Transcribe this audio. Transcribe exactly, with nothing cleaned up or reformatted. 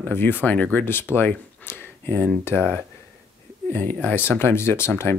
A viewfinder grid display, and uh, I sometimes use it, sometimes.